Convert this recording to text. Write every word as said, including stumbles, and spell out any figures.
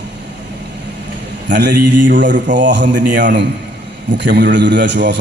നല്ല രീതിയിലുള്ള ഒരു പ്രവാഹം തന്നെയാണ് മുഖ്യമന്ത്രിയുടെ ദുരിതാശ്വാസ.